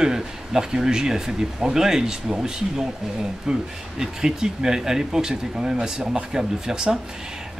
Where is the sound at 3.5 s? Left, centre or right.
Centre.